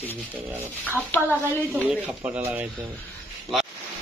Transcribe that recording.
খাপ্পা লাগাইলেই তো দিয়ে খাপ্পাটা লাগাইতে হবে।